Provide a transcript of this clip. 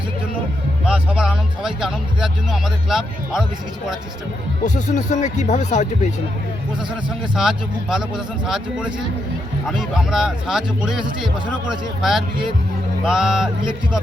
জন্য বা সবার আনন্দ, সবাইকে আনন্দ দেওয়ার জন্য আমাদের ক্লাব আরও বেশি কিছু করার চেষ্টা করে। প্রশাসনের সঙ্গে কিভাবে সাহায্য পেয়েছেন? প্রশাসনের সঙ্গে সাহায্য খুব ভালো, প্রশাসন সাহায্য করেছে। আমরা সাহায্য করে এসেছি, এবছরও করেছে। ফায়ার ব্রিগেড বা ইলেকট্রিক।